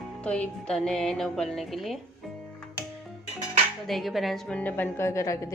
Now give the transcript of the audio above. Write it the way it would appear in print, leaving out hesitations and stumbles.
तो ये धने हैं इन्हें उबलने के लिए। तो देखिए फ्रेंड्स, मैंने बंद करके रख दिया।